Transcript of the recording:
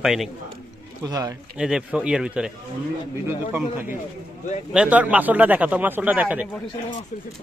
পাইনি। কোথায়? এই যে ইয়ের ভিতরে। ভিডিওতে কম থাকি। তোর মাসলটা দেখা, তোর মাসলটা দেখা দে।